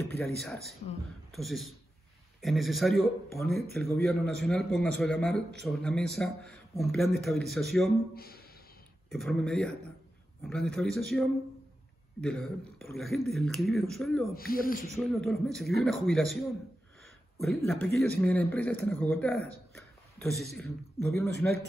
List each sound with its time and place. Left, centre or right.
0.1 s speech: centre
8.1 s speech: left
9.1 s speech: centre
14.3 s speech: left
15.0 s speech: centre
19.7 s a sound: centre
21.4 s speech: centre